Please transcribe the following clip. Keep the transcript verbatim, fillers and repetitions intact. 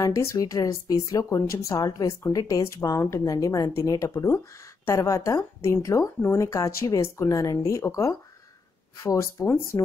ఇలాంటి స్వీట్ రెసిపీస్లో కొంచెం సాల్ట్ వేసుకుంటే టేస్ట్ బాగుంటుందండి మనం తినేటప్పుడు. తర్వాత దీంట్లో నూనె కాచి వేసుకున్నానండి, ఒక ఫోర్ స్పూన్స్.